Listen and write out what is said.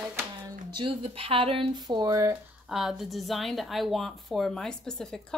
And do the pattern for the design that I want for my specific cup.